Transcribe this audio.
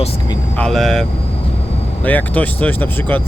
Rozkmin, ale no jak ktoś coś na przykład